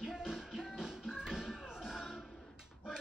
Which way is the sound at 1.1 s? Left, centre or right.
Right.